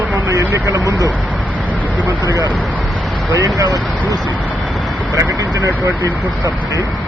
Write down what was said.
మొన్న ఎన్నికల ముందు ముఖ్యమంత్రి గారు స్వయంగా వచ్చి చూసి ప్రకటించినటువంటి ఇన్పుట్ సబ్సిడీ.